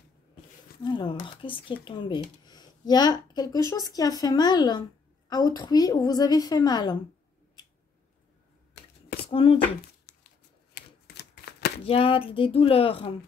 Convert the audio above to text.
Alors, qu'est-ce qui est tombé? Il y a quelque chose qui a fait mal à autrui ou vous avez fait mal. Ce qu'on nous dit. Il y a des douleurs.